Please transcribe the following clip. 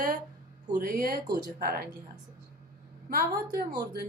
پوره گوجه فرنگی هستش. مواد مورد.